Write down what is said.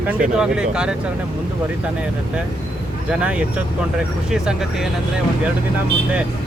ಖಂಡಿತವಾಗ್ಲೂ ಈ ಕಾರ್ಯಾಚರಣೆ ಮುಂದುವರಿತಾನೆ ಇರುತ್ತೆ. ಜನ ಎಚ್ಚೆತ್ಕೊಂಡ್ರೆ ಖುಷಿ ಸಂಗತಿ ಏನಂದರೆ, ಒಂದೆರಡು ದಿನ ಮುಂದೆ.